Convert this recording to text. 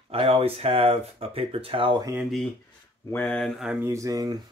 I always have a paper towel handy when I'm using